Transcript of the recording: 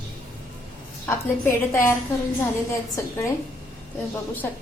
आपले पेढे तयार करून झालेले आहेत सगळे, तुम्ही बघू शकता.